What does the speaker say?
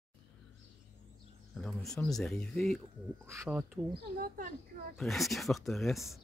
Alors nous sommes arrivés au château, presque forteresse.